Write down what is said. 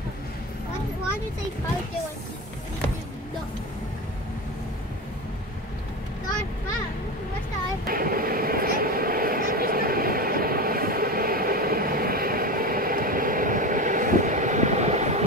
Why did they photo and no? The iPhone? Where's the iPhone?